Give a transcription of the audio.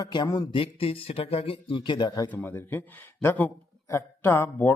কেমন দেখতে সেটাকে আগে এঁকে দেখাই তোমাদেরকে। দেখো, একটা বড়।